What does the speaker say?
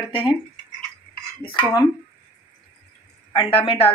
करते हैं। इसको हम अंडा में डाल।